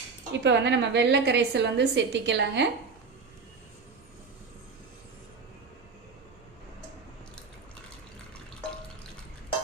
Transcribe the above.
இப்போ வந்து நம்ம வெள்ளை கரைசல் வந்து சேர்த்திக்கலாங்க.